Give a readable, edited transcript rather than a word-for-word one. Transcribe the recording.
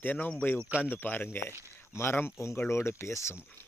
தினம் போய் உட்கார்ந்து பாருங்கள், மரம் உங்களோடு பேசும்.